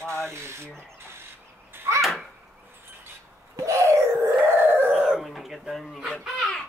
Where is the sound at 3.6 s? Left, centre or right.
Right.